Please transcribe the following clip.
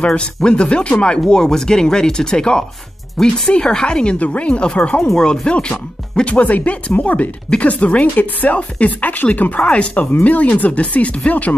When the Viltrumite War was getting ready to take off, we'd see her hiding in the ring of her homeworld Viltrum, which was a bit morbid because the ring itself is actually comprised of millions of deceased Viltrumites.